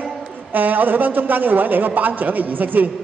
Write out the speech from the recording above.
我哋去翻中間呢個位嚟一個頒獎嘅儀式先。